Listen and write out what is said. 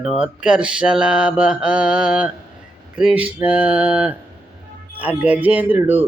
నోత్కర్షలాభ. కృష్ణ, ఆ గజేంద్రుడు.